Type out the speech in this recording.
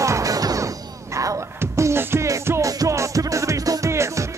Power. Move, kick, talk, talk, to the bass, don't miss.